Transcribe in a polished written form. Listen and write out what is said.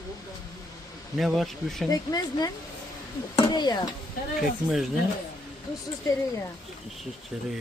Ne var Gülşen? Pekmezle tereyağı. Pekmezle Tuzsuz tereyağı. Tuzsuz tereyağı.